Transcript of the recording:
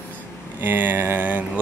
And